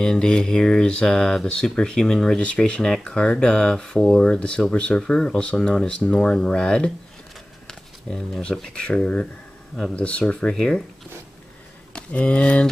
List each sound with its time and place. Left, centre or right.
0.0 s speech: centre
11.9 s speech: left